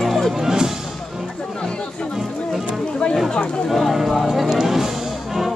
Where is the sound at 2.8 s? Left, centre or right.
Left.